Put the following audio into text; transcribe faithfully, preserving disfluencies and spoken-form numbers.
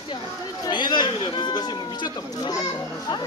見えないよりは難しい。もう見ちゃったもんな。